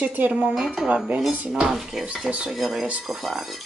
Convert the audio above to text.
Termometro va bene, se no anche io stesso io riesco a farlo.